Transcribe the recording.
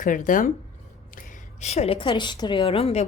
Kırdım. Şöyle karıştırıyorum ve